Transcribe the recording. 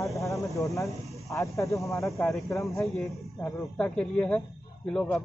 धारा में जोड़ना। आज का जो हमारा कार्यक्रम है ये जागरूकता के लिए है कि लोग।